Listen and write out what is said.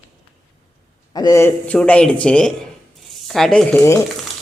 அது சூடாயிடுச்சு. கடுகு.